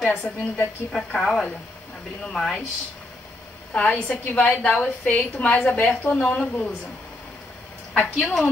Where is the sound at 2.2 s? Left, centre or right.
Centre.